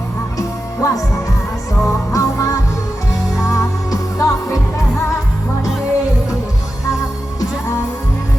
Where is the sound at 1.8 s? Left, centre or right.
Left.